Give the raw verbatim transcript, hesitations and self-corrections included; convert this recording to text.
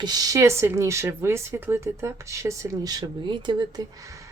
Ще сильніше висвітлити, так, ще сильніше виділити.